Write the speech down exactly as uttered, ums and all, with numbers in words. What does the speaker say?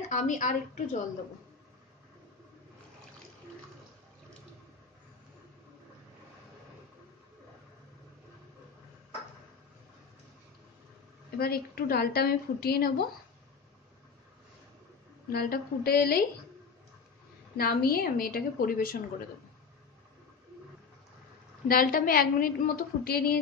আমি আর একটু জল দেবো। এবার একটু ডালটা আমি ফুটিয়ে নেব। ডালটা ফুটে এলেই নামিয়ে আমি এটাকে পরিবেশন করে দেবো। ডালটা আমি এক মিনিট মতো ফুটিয়ে নিয়ে।